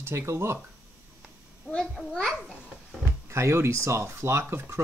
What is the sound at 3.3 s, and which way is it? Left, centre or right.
Speech, right.